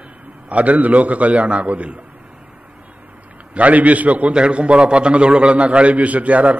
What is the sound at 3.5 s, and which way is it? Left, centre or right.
Speech, right.